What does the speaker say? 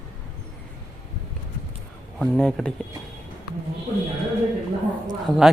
ಹೊನ್ನೆ ಕಟ್ಟಿಗೆ ಎಲ್ಲ.